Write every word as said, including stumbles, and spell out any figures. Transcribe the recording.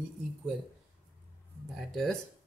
Equal. That is.